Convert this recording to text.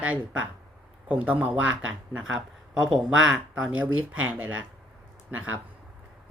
ได้หรือเปล่า คงต้องมาว่ากันนะครับ เพราะผมว่าตอนนี้WIF แพงไปแล้ว นะครับ